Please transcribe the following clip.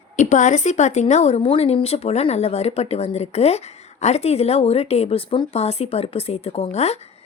இப்போ அரிசி பார்த்திங்கன்னா ஒரு 3 நிமிஷம் போல் நல்லா வறுப்பட்டு வந்திருக்கு. அடுத்து இதில் 1 டேபிள் ஸ்பூன் பாசி பருப்பு சேர்த்துக்கோங்க.